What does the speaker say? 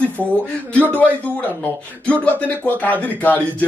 Cibũ, ti ũndũ wa ithurano, ti ũndũ atĩ nĩ kwaka thirikari njerũ.